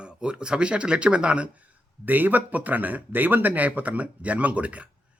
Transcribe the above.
ഒരു സവിശേഷ ലക്ഷ്യം എന്താണ്? ദൈവപുത്രന്, ദൈവം തന്നെയായ പുത്രന് ജന്മം കൊടുക്കുക.